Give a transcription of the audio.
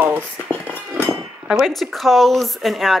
I went to Coles and